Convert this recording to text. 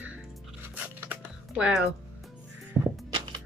Wow.